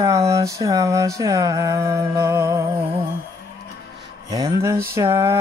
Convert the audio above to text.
Shallow, shallow, shallow. In the shallow.